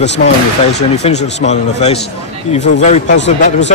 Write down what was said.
A smile on your face, and you finish with a smile on your face. You feel very positive about the result.